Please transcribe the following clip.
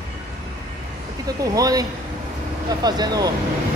Aqui tô com o Rony, tá fazendo.